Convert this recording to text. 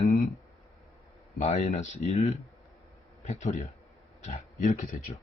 N-1 factorial. 자, 이렇게 되죠.